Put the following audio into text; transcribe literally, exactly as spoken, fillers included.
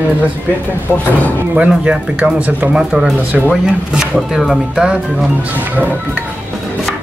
El recipiente, por favor. Bueno, ya picamos el tomate, ahora la cebolla. Vamos a partir a la mitad y vamos a empezar a picar.